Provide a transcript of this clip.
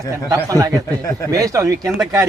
తప్ప లాగేస్తే వేస్ట్ మీ కింద.